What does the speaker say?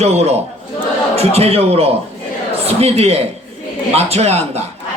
주체적으로 스피드에 맞춰야 한다.